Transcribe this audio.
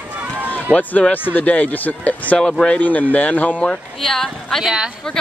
What's the rest of the day? Just celebrating and then homework? Yeah, I think we're